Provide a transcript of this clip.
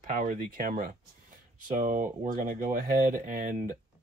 Power the camera. So we're going to go ahead and